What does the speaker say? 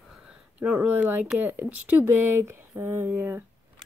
I don't really like it. It's too big. Yeah.